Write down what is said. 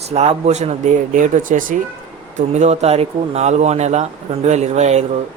Slab పోసిన date వచ్చేసి 9వ తారీఖు 4వ నెల 2025.